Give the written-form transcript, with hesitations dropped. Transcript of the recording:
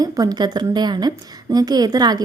പൊൻകതിറിന്റെയാണ്. നിങ്ങൾക്ക് ഏത് റാഗി